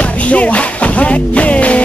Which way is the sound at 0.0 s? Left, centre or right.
Left.